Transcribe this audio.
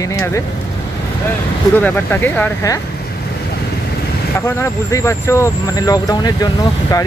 জেনে যাবে পুরো ব্যাপারটাকে। আর হ্যাঁ, এখন তোমরা বুঝতেই পারছো মানে লকডাউনের জন্য গাড়ি।